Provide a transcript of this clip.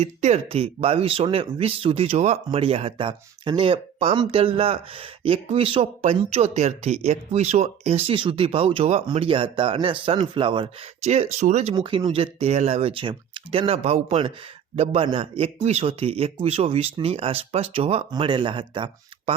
70થી 2220 સુધી જોવા મળ્યા હતા અને પામ તેલના 2175થી 2180 સુધી ભાવ જોવા મળ્યા હતા. અને સનફ્લાવર, જે સૂરજમુખીનું જે તેલ આવે છે, તેના ભાવ પણ ડબ્બાના 2100થી 2120ની આસપાસ જોવા મળેલા હતા.